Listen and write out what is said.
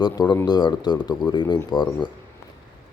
தொடர்ந்து அடுத்தடுத்த குதிரைகளையும் பாருங்கள்.